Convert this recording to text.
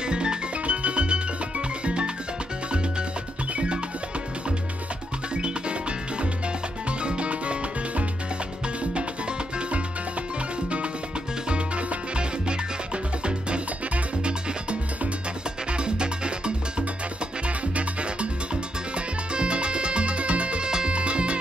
(no speech)